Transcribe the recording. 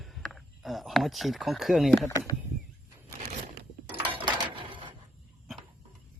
หัวฉีดของเครื่องนี่ครับ